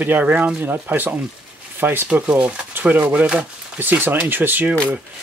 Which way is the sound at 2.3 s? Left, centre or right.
Right.